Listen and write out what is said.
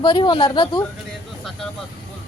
बरी होणार ना तू? येतो सकाळपासून. बोल.